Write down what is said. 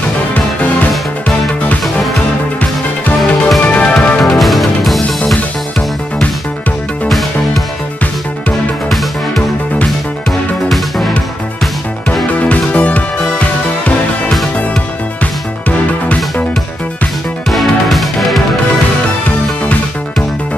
(no speech)